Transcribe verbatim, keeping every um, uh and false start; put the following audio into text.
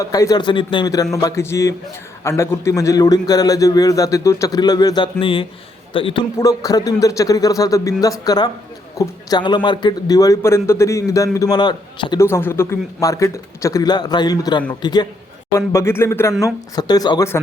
काहीच अडचण येत नाही मित्रांनो. बाकीची अंडाकृती म्हणजे लोडिंग करायला जे वेळ जाते तो चक्रीला वेळ जात नाही आहे. तर इथून पुढं खरं तुम्ही जर चक्री करत असाल तर बिंदास करा. खूप चांगलं मार्केट दिवाळीपर्यंत तरी निदान मी तुम्हाला छातीठोक सांगू शकतो की मार्केट चक्रीला राहील मित्रांनो. ठीक आहे, पण बघितले मित्रांनो, सत्तावीस ऑगस्ट.